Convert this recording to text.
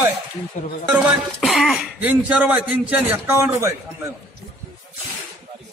रुपये, 300 रुपये, 351 रुपये.